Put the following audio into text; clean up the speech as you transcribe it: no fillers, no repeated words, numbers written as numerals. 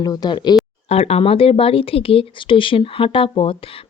তার এই আর আমাদের বাড়ি থেকে স্টেশন হাঁটা পথ।